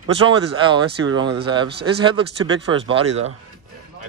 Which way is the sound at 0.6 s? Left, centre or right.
Centre.